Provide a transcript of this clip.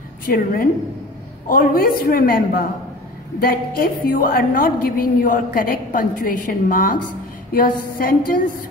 Children, always remember that if you are not giving your correct punctuation marks, your sentence